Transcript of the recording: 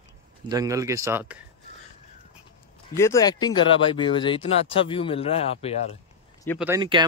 जंगल के साथ। ये तो एक्टिंग कर रहा है भाई बेवजह, इतना अच्छा व्यू मिल रहा है यहाँ पे यार। ये पता ही नहीं।